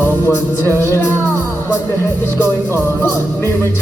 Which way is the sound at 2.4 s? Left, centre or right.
Left.